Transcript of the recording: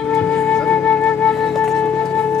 (no speech)